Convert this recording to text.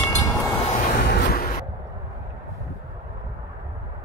(no speech)